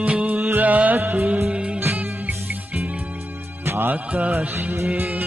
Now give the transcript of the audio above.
রাতে আকাশে।